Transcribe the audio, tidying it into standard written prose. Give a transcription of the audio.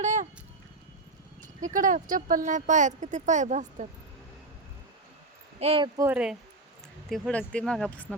इकडे चप्पल नाही पायात, किती पाय भासतात. ए पोरे, ती हुडकती मागापासून.